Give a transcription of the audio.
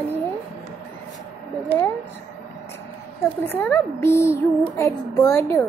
है। आपको लिखा है ना BUN बन।